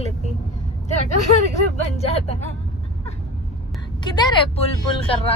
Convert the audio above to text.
लेती, तेरा कमर बन जाता। किधर है पुल पुल कर रहा?